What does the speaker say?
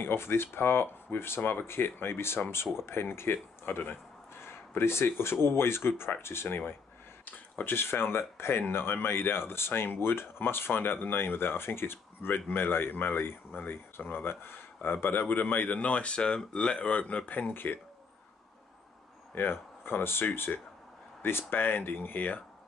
Off this part with some other kit, maybe some sort of pen kit, I don't know. But it's always good practice anyway. I just found that pen that I made out of the same wood. I must find out the name of that. I think it's Red Mallee, something like that. But that would have made a nice letter opener pen kit. Yeah, kind of suits it. This banding here.